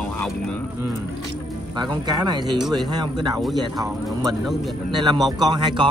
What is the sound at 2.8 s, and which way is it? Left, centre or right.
Speech, centre.